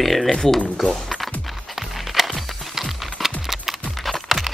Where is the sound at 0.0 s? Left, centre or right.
Centre.